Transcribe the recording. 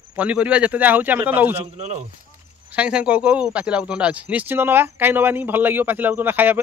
ପନିପରିବା ଯେତେ ଯାହା ହେଉଛି ଆମେ ତ ନେଉଛୁ। ସାଙ୍ଗେ ସାଙ୍ଗେ କହୁ କହୁ ପାଚିଲା ଅମୃତଭଣ୍ଡା ଅଛି, ନିଶ୍ଚିନ୍ତ ନେବା, କାହିଁ ନେବାନି? ଭଲ ଲାଗିବ ପାଚିଲା ଅମୃତଭଣ୍ଡା ଖାଇବା ପାଇଁ।